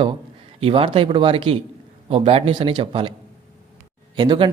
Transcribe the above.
ఈ వార్త ఇప్పుడు వారికి ఓ బ్యాడ్ న్యూస్ అని చెప్పాలి. ఎందుకంటే.